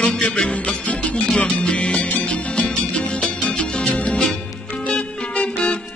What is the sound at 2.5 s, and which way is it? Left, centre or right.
Music, left.